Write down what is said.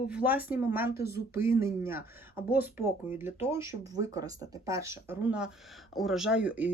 Власні моменти зупинення або спокою для того, щоб використати перше руна урожаю.